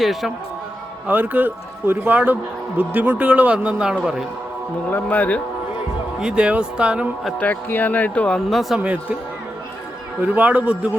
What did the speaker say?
ശേഷം അവർക്ക് ഒരുപാട് ബുദ്ധിമുട്ടുകൾ വന്നെന്നാണ് പറയുന്നത്. മുഗളന്മാർ ഈ ദേവസ്ഥാനം അറ്റാക്ക് ചെയ്യാനായിട്ട് വന്ന സമയത്ത് ഒരുപാട്.